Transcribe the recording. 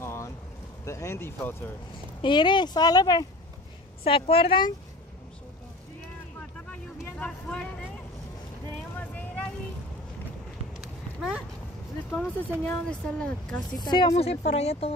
On the ND filter. Iris, Oliver, ¿se acuerdan? I'm so dumb. Cuando estaba lloviendo fuerte, teníamos que ir ahí. Ma, les podemos enseñar dónde está la casita. Sí, vamos a ir por allá todo.